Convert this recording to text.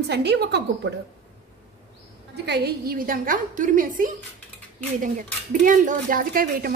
అండి ఒక గుప్పుడు జాజికాయ ఈ విధంగా తురిమేసి ఈ విధంగా బిర్యానీలో జాజికాయ వేయటం.